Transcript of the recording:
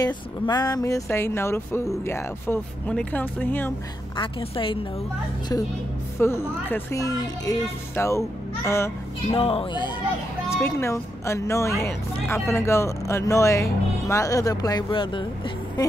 Yes, remind me to say no to food, y'all. For when it comes to him, I can say no to food because he is so annoying. Speaking of annoyance, I'm gonna go annoy my other play brother.